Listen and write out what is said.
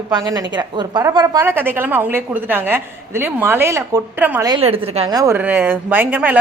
நினைக்கிறேன். ஒரு பரபரப்பான கதைக்களம் அவங்களே கொடுத்துட்டாங்க. இதுலேயும் மலையில் கொட்டுற மலையில் எடுத்திருக்காங்க. ஒரு பயங்கரமாக.